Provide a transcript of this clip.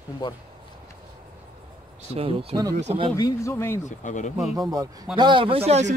Vambora. Você é louco. Mano, eu tô ouvindo e vendo. Agora eu Mano, vambora. Mano, galera, vou encerrar esse